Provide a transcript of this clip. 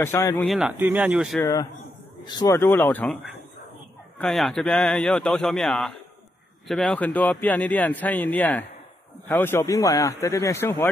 商业中心了，对面就是朔州老城。看一下这边也有刀削面啊，这边有很多便利店、餐饮店，还有小宾馆呀，在这边生活。